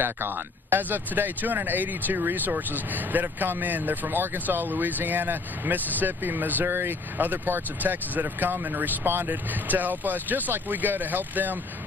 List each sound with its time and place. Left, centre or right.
0.0 s speech: right